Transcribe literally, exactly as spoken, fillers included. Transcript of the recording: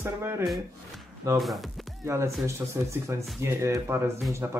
Serwery. Dobra, ja lecę jeszcze sobie cyknąć zdję- parę zdjęć na